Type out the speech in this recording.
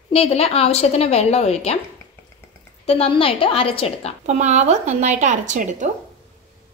ഇനി ഇതിൽ ആവശ്യത്തിന് വെള്ളം ഒഴിക്കാം. ഇത് നന്നായിട്ട് അരച്ചെടുക്കാം. അപ്പോൾ മാവ് നന്നായിട്ട് അരച്ചെടുത്തു.